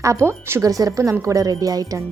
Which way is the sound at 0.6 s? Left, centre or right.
Right.